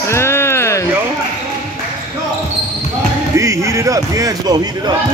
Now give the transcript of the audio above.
Good. Yo. D, heat it up. D'Angelo, heat it up, man.